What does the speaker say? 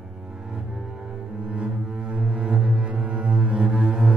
(no speech)